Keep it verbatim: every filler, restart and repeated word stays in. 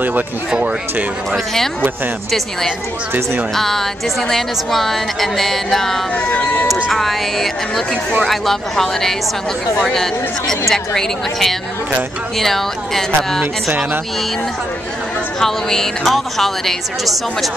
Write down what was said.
Looking forward to? Like, With him? With him. Disneyland. Disneyland. Uh, Disneyland is one, and then um, I am looking for, I love the holidays, so I'm looking forward to decorating with him. Okay. You know, and, uh, Have him meet and Santa. Halloween. Halloween, all the holidays are just so much